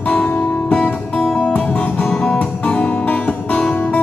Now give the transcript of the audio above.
(no speech)